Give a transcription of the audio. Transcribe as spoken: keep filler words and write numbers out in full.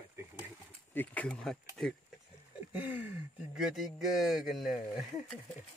Tiga mata. Tiga-tiga kena.